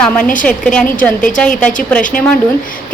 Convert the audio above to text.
सामान्य शेतकरी आणि जनतेच्या हिताची प्रश्ने मांडून.